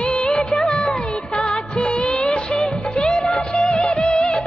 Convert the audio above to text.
যায় কাছে এসে চেনা।